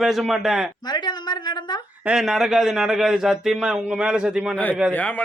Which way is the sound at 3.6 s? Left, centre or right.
Right.